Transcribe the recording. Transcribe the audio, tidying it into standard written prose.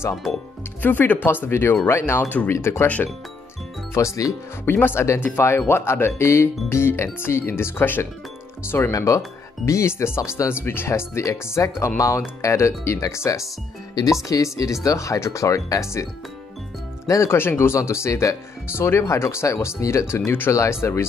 Example. Feel free to pause the video right now to read the question. Firstly, we must identify what are the A, B, and T in this question. So remember, B is the substance which has the exact amount added in excess. In this case, it is the hydrochloric acid. Then the question goes on to say that sodium hydroxide was needed to neutralize the